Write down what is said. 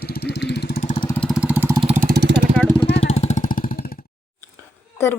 चला काढू. तर.